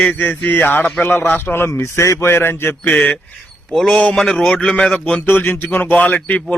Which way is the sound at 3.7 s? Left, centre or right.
Centre.